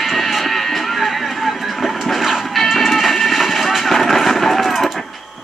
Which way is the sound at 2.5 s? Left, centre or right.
Centre.